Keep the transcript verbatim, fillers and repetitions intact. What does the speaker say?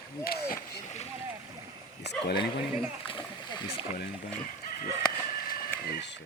ഇസ്കോലാണ് പണി, ഇസ്കോലാണ് പണി. ഈശ്വര.